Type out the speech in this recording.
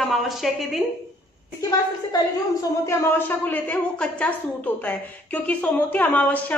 अमावस्या के दिन। इसके बाद सबसे पहले जो हम सोमवती अमावस्या को लेते हैं वो कच्चा सूत होता है, क्योंकि सोमवती अमावस्या